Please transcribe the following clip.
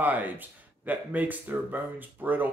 That makes their bones brittle.